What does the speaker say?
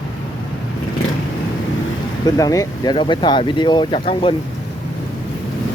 ขึ้นทางนี้ เดี๋ยวเราไปถ่ายวิดีโอจากข้างบน